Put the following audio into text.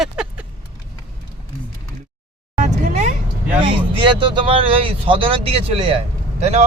মাঝখানে নিচ দিয়ে তো তোমার ওই সদনের দিকে চলে যায়, তাই না?